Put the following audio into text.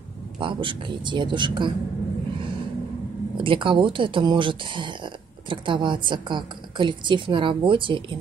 Бабушка и дедушка. Для кого-то это может трактоваться как коллектив на работе и